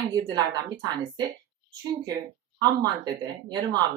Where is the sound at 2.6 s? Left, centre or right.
Centre.